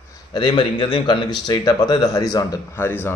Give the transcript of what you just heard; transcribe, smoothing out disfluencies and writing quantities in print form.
அதே மாதிரி இங்கேருந்தையும் கண்ணுக்கு ஸ்ட்ரைட்டாக பார்த்தா இது ஹரிசாண்டல்.